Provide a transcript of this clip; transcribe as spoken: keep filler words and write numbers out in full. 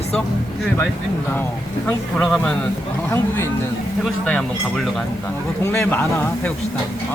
있어? 네, 맛있습니다. 어. 한국 돌아가면 한국에 있는 태국 식당에 한번 가보려고 합니다. 어, 그 동네에 많아, 태국 식당.